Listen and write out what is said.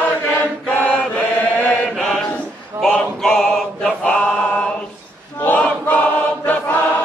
Paguem cadenes, bon cop de falç, bon cop de falç.